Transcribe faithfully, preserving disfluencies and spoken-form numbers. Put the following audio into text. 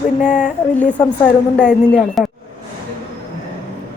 പിന്നെ വലിയ സംസാരമൊന്നും ഉണ്ടായിരുന്നില്ല ആൾ.